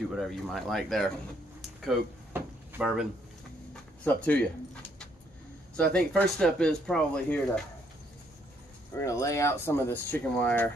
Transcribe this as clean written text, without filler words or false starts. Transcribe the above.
Whatever you might like there. Coke, bourbon, it's up to you. So I think first step is probably here to, we're going to lay out some of this chicken wire.